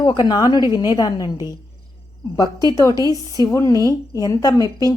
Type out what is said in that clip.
ఒక నానుడి వినేదాన్నండి, భక్తితోటి శివుణ్ణి ఎంత.